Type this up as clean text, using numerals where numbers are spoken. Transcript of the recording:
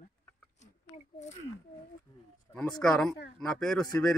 నమస్కారం, నా పేరు సివేరి.